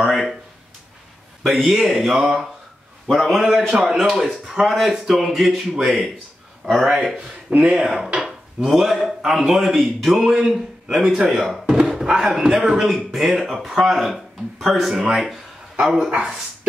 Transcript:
All right. But yeah, y'all, what I want to let y'all know is products don't get you waves. All right. Now, what I'm going to be doing, let me tell y'all, I have never really been a product person. Like, I